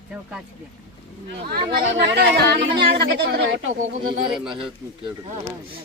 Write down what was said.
ಈಗ ನಾ ಹೇಳ್ತೀನಿ ಕೇಳ್ರಿ.